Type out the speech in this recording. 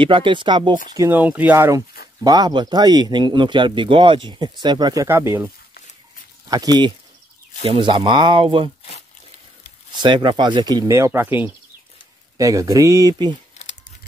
E para aqueles caboclos que não criaram barba, tá aí, não criaram bigode, serve para criar cabelo. Aqui temos a malva, serve para fazer aquele mel para quem pega gripe.